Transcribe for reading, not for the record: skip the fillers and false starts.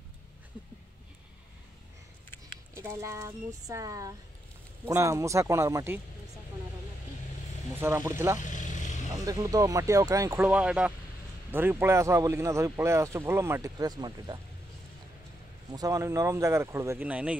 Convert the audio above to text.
ଏଇଟା ହେଲା ମୂଷା। କଣା, ମୂଷା କଣାର ମାଟି। ମୂଷା କଣାର ମାଟି। ମୂଷା ରାମ୍ପୁଡ଼ି ଥିଲା। ଆମେ ଦେଖିଲୁ ତ ମାଟି ଆଉ କାହିଁ ଖୋଳବା, ଏଇଟା ଧରିକି ପଳେଇ ଆସବା ବୋଲିକିନା ଧରିକି ପଳେଇ ଆସୁଛୁ। ଭଲ ମାଟି, ଫ୍ରେଶ୍ ମାଟିଟା। ମୂଷାମାନେ ବି ନରମ ଜାଗାରେ ଖୋଳିବେ କି ନାଇଁ, ନାଇଁ।